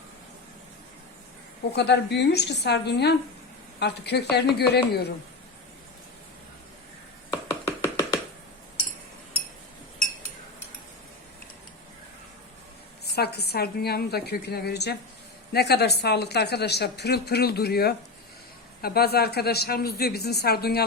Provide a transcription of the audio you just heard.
O kadar büyümüş ki sardunyam, artık köklerini göremiyorum. Sakız sardunyamı da köküne vereceğim. Ne kadar sağlıklı arkadaşlar, pırıl pırıl duruyor. Bazı arkadaşlarımız diyor bizim sardunya.